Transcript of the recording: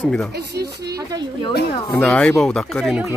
습니다. 옛날 아이바오 낯가리는 그런.